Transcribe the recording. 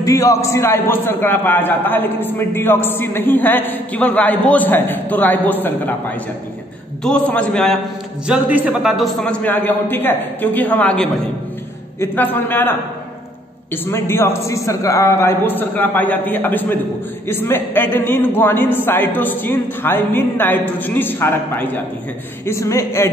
Deoxyribose शर्करा पाया जाता है, लेकिन इसमें डीऑक्सी नहीं है, केवल राइबोज है, तो राइबोज शर्करा पाई जाती है। दो समझ में आया? जल्दी से बता दो समझ में आ गया हो, ठीक है, क्योंकि हम आगे बढ़े। इतना समझ में आया ना? इसमें डीऑक्सी शर्करा राइबोज शर्करा पाई जाती है। अब इसमें देखो, इसमें adenine, guanine, cytosine, thymine, नाइट्रोजनी क्षारक पाई जाती है। इसमें।